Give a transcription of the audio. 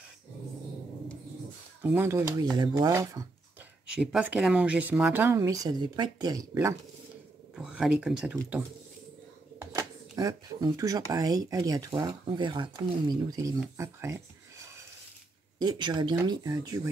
Au moindre bruit, elle aboie. Enfin, je sais pas ce qu'elle a mangé ce matin, mais ça devait pas être terrible, hein, pour râler comme ça tout le temps. Hop, donc toujours pareil, aléatoire. On verra comment on met nos éléments après. Et j'aurais bien mis du